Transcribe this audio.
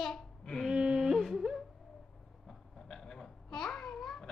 Ừ. Đã đấy mà.